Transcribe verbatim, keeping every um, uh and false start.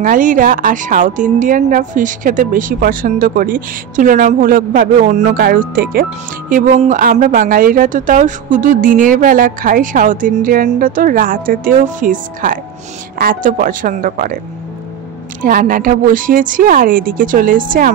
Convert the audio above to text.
বাঙালিরা আর south ইন্ডিয়ানরা fish খেতে বেশি পছন্দ করি তুলনামূলকভাবে অন্য কারুর থেকে। এবং আমরা বাঙালিরা তো তাও শুধু দিনের বেলা খাই, সাউথ ইন্ডিয়ানরা তো রাতেতেও ফিশ খায়, এত পছন্দ করে। রান্নাটা বসিয়েছি আর এদিকে চলে এসছে।